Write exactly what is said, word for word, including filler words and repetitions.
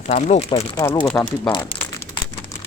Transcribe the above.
สามลูกแปดสิบเก้าลูกละสามสิบบาท